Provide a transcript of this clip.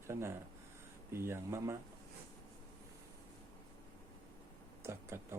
janā piyaṃ mama.